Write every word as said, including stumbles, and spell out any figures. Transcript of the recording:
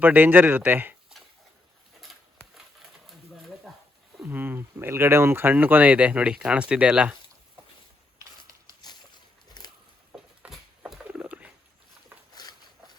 Danger ಇರುತ್ತೆ. ಹ್ಮ್ ಮೇಲ್ಗಡೆ ಒಂದು ಸಣ್ಣ ಕೊನೆ ಇದೆ ನೋಡಿ, ಕಾಣಿಸ್ತಿದೆ ಅಲ್ಲ.